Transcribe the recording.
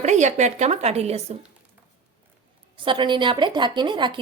આપણે એક વાટકામાં કાઢી લેશું. ચટણીને આપણે ઢાંકીને રાખી.